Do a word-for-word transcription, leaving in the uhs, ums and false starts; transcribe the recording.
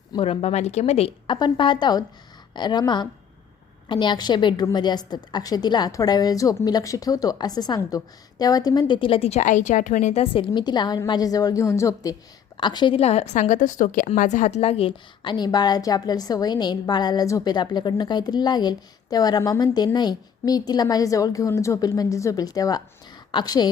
मोरंबा मालिकेमध्ये आपण पाहत आहोत, रमा आणि अक्षय बेडरूममध्ये असतात. अक्षय तिला थोडा वेळ झोप, मी लक्ष ठेवतो असं सांगतो. तेव्हा ती म्हणते, तिला तिच्या आईची आठवण येत असेल, मी तिला माझ्याजवळ घेऊन झोपते. अक्षय तिला सांगत असतो की माझा हात लागेल आणि बाळाची आपल्याला सवय नाही, बाळाला झोपेत आपल्याकडनं काहीतरी लागेल. तेव्हा रमा म्हणते, नाही, मी तिला माझ्याजवळ घेऊन झोपेल म्हणजे झोपेल. तेव्हा अक्षय.